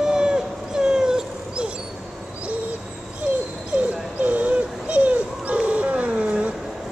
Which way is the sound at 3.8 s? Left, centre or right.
Right.